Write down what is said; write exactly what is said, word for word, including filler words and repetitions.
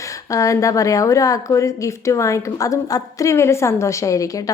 എന്താ പറയുക, ഒരാൾക്ക് ഒരു ഗിഫ്റ്റ് വാങ്ങിക്കും, അതും അത്രയും വലിയ സന്തോഷമായിരിക്കും കേട്ടോ.